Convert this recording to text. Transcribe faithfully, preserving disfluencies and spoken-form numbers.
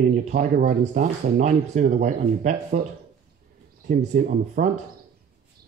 In your tiger riding stance, so ninety percent of the weight on your back foot, ten percent on the front.